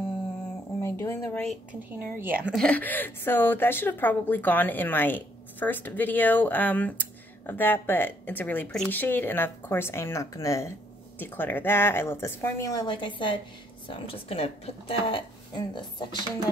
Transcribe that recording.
Am I doing the right container? Yeah. So that should have probably gone in my first video of that, but it's a really pretty shade, and of course I'm not gonna declutter that. I love this formula, like I said, so I'm just gonna put that in the section that